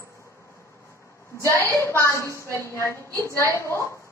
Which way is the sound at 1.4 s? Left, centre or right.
Left.